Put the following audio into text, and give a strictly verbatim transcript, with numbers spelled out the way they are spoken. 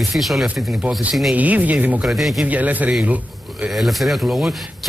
Σε όλη αυτή την υπόθεση είναι η ίδια η δημοκρατία και η ίδια ελεύθερη, ελευθερία του λόγου.